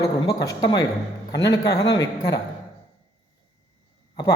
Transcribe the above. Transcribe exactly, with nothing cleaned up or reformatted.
ரொம்ப கஷ்டமாயிடும். கண்ணனுக்காக தான் வைக்கிறா. அப்போ.